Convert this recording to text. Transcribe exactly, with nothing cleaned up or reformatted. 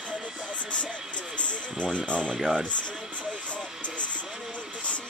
One, oh my god.